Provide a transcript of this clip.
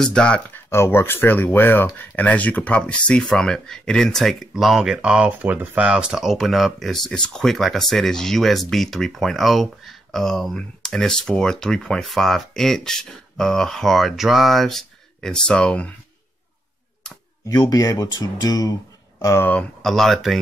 This dock works fairly well, and as you could probably see from it, it didn't take long at all for the files to open up. It's quick. Like I said, it's USB 3.0, and it's for 3.5 inch hard drives, and so you'll be able to do a lot of things.